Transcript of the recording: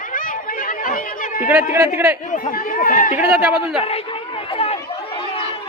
तिकडे तिकडे तिकडे तिकडे जा, त्या बाजूला जा.